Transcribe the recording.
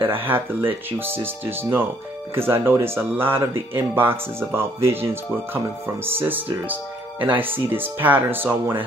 That I have to let you sisters know, because I noticed a lot of the inboxes about visions were coming from sisters, and I see this pattern, so I want to